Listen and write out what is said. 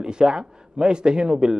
بالإشاعة، ما يستهينوا.